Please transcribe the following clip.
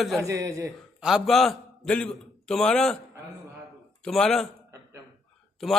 अजय। आपका दिलीप, तुम्हारा? तुम्हारा?